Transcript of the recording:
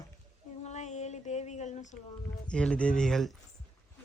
இவங்கெல்லாம் 7 தேவிகள்னு சொல்லுவாங்க. 7 தேவிகள்.